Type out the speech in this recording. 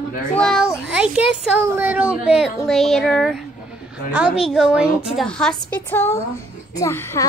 Well, I guess a little bit later, I'll be going to the hospital to have.